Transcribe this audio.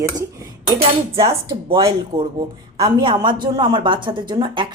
দিয়েছি। এটা আমি জাস্ট বয়েল করব। আমি আমার জন্য, আমার বাচ্চাদের জন্য।